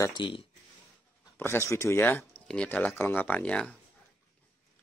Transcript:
Di proses video ya, ini adalah kelengkapannya.